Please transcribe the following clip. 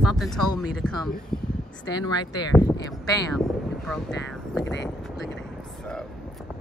Something told me to come stand right there, and bam, it broke down. Look at that. Look at that. So.